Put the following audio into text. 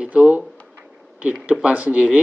Itu di depan sendiri.